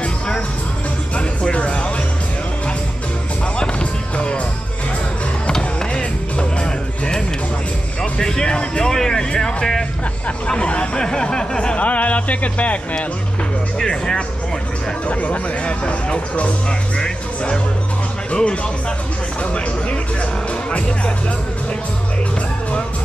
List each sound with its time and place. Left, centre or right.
1.1 s music: left
3.8 s music: left
5.8 s music: left
10.5 s a sound: left
11.8 s speech: left
13.7 s speech: centre
15.0 s speech: left
19.5 s a sound: left